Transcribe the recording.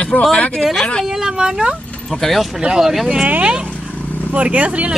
¿Por qué las traía en la mano? Porque habíamos peleado, habíamos discutido. ¿Por qué las traía en la